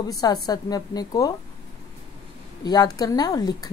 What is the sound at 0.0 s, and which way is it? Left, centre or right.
A woman's voice, centre.